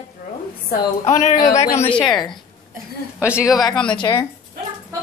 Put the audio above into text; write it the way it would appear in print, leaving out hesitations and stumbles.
Room. So I want her to go back on the chair. Will she go back on the chair?